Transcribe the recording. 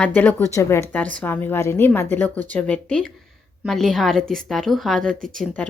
మధ్యలో కూర్చోబెడతారు స్వామివారిని. మధ్యలో కూర్చోబెట్టి మళ్ళీ హారతిస్తారు. హారతి ఇచ్చిన తర్వాత.